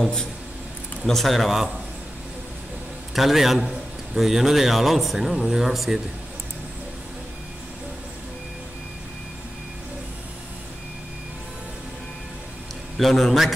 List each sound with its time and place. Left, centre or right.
0.0 s speech: centre
3.2 s speech: centre
12.9 s speech: centre